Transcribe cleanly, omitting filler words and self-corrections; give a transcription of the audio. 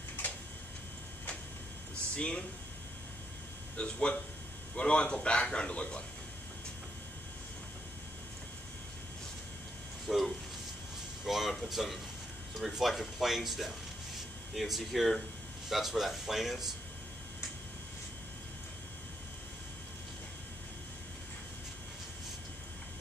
The scene is what do I want the background to look like? So I want to put some reflective planes down. You can see here, that's where that plane is.